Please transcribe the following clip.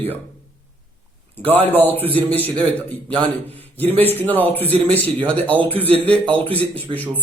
Ediyor. Galiba 625 ediyor. Evet, yani 25 günden 625 ediyor. Hadi 650 675 olsun.